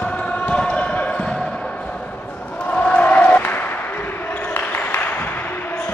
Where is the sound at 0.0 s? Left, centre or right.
Left.